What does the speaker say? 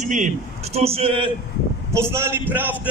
Ludźmi, którzy poznali prawdę.